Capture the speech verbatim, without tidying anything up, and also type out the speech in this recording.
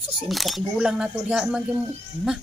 Sus, ini katigulang na to diha man gyud na.